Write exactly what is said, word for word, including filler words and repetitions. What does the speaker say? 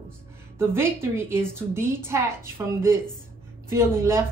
The victory is to detach from this feeling left.